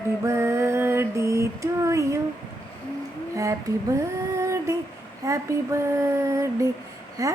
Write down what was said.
Happy birthday to you. Happy birthday, happy birthday.